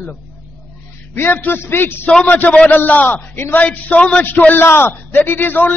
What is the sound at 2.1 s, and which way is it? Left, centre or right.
A man's voice, left.